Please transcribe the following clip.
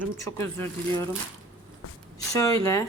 Çok özür diliyorum. Şöyle.